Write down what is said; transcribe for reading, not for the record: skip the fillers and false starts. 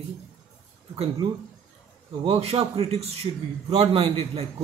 To conclude, the workshop critics should be broad-minded like